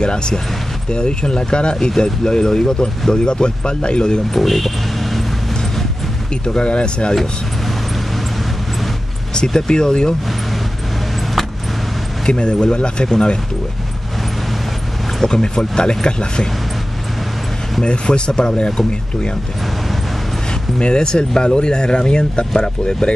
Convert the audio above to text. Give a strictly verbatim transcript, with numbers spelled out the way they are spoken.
Gracias. Te lo he dicho en la cara y te lo, lo digo a tu, lo digo a tu espalda y lo digo en público. Y tengo que agradecer a Dios. Si te pido, Dios, que me devuelvas la fe que una vez tuve. O que me fortalezcas la fe. Me des fuerza para bregar con mis estudiantes. Me des el valor y las herramientas para poder bregar.